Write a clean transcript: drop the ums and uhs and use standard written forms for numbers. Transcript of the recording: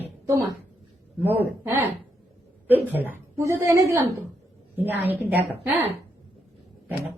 তোমার। মোর? হ্যাঁ। ଥିଲା। পুজোতে এনে দিলাম তো। তুমি ଆଣିକି ଦେଖ। হ্যাঁ। কেন?